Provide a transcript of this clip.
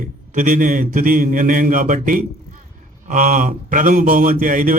తుది నిర్ణయం కాబట్టి ప్రథమ బహుమతి 5,000.